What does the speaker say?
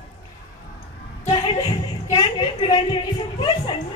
It can be prevented if a person.